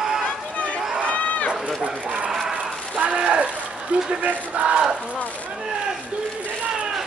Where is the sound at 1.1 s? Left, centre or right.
Left.